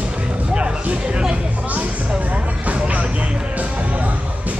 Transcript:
Yeah, you can make it nice though. A lot of game, yeah.